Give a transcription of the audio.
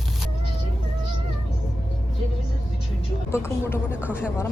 Bakın, burada böyle kafe var.